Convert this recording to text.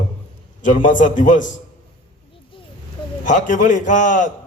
जन्माचा दिवस हा केवळ एका